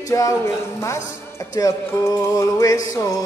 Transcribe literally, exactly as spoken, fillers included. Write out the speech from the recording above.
Jawil Mas jebul wis.